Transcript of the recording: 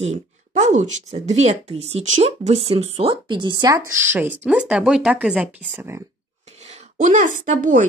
Получится 2856. Мы с тобой так и записываем. У нас с тобой